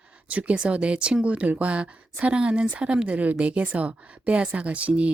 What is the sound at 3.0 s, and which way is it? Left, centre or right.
Speech, right.